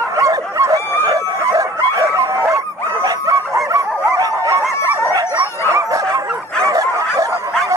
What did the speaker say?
(no speech)